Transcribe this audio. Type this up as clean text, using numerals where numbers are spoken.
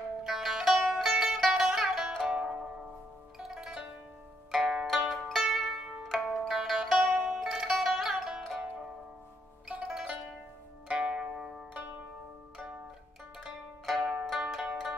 (no speech)